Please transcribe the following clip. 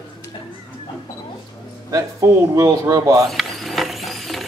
That fooled Will's robot.